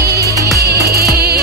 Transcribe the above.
(no speech)